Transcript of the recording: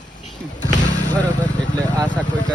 બરોબર, એટલે આશા કોઈ.